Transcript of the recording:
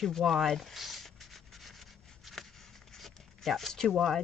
Too wide. Yeah, it's too wide.